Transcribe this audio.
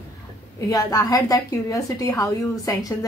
Yeah, I had that curiosity how you sanction the